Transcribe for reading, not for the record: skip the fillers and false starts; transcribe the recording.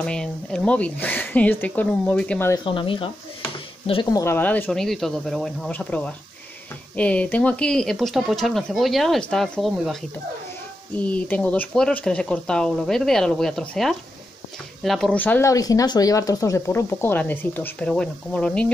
También el móvil. Estoy con un móvil que me ha dejado una amiga. No sé cómo grabará de sonido y todo, pero bueno, vamos a probar. Tengo aquí, he puesto a pochar una cebolla, está a fuego muy bajito. Y tengo dos puerros que les he cortado lo verde, ahora lo voy a trocear. La porrusalda original suele llevar trozos de puerro un poco grandecitos, pero bueno, como los niños.